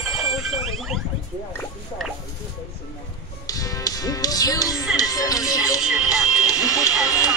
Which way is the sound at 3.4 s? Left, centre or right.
Centre.